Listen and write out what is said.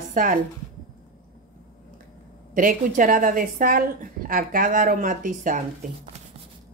Sal. 3 cucharadas de sal a cada aromatizante.